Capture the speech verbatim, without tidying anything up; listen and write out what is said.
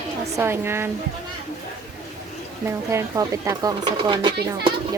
มาซอยงาน แม่น้องแทนขอเป็นตากล้องสะก่อนนะพี่น้อง.